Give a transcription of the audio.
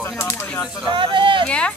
Yeah?